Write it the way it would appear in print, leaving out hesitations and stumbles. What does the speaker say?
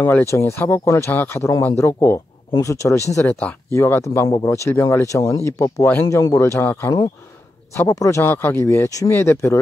질병관리청이 사법권을 장악하도록 만들었고 공수처를 신설했다. 이와 같은 방법으로 질병관리청은 입법부와 행정부를 장악한 후 사법부를 장악하기 위해 추미애 대표를